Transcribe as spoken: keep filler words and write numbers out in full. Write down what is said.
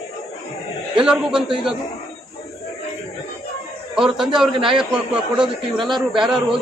ಎಲ್ಲರಿಗೂ ಬಂತು ಈಗ ಅದು. ಅವ್ರ ತಂದೆ ಅವ್ರಿಗೆ ನ್ಯಾಯ ಕೊ- ಕೊ- ಕೊಡೋದಕ್ಕೆ ಇವರೆಲ್ಲರೂ ಬೇರೆಯವರು ಹೋಗಿ.